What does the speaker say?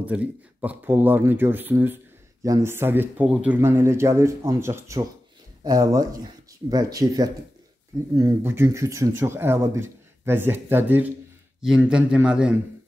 Bax, pollarını görürsünüz. Yəni Sovet poludur, mən elə gəlir, ancaq çox əla və keyfiyyət bugünkü üçün çox əla bir vəziyyətdədir. Yenidən deməli.